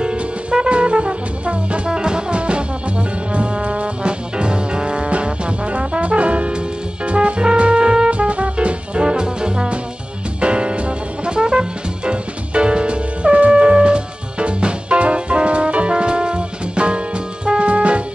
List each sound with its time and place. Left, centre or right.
0.0 s music: right
1.9 s brass instrument: right
7.1 s music: right
8.1 s music: right
9.0 s brass instrument: right
10.4 s music: right